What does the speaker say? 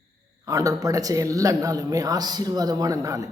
ஆண்டவர் படைச்ச எல்லா நாளுமே ஆசீர்வாதமான நாள்.